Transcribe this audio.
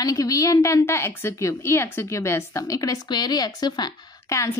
మనకి వి అంటే ఎంత? X cube. ఈ ఎక్స్ క్యూబ్ వేస్తాం. ఇక్కడ square X cancel.